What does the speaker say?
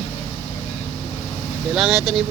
Kailangan natin.